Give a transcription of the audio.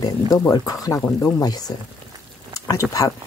너무 얼큰하고 너무 맛있어요. 아주 밥.